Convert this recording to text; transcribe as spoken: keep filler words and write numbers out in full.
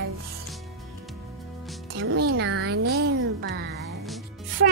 Tell me nine buzz.